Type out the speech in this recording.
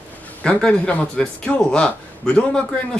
眼科医の平松です。今日はブドウ膜炎の